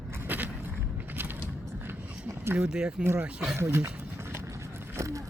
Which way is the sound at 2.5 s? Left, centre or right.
Centre.